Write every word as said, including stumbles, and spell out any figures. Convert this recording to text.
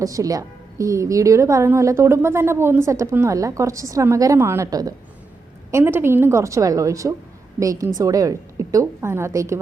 അരച്ചില്ല. ഈ വീഡിയോയിൽ പറയുന്ന പോലെ തൊടുമ്പോൾ തന്നെ പോകുന്ന സെറ്റപ്പൊന്നും അല്ല, കുറച്ച് ശ്രമകരമാണ് കേട്ടോ ഇത്. എന്നിട്ട് വീണ്ടും കുറച്ച് വെള്ളം ഒഴിച്ചു, ബേക്കിംഗ് സോഡ ഇട്ടു, അതിനകത്തേക്ക്.